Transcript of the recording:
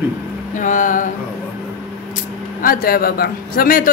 हाँ। आ तो है बाबा, समय तो।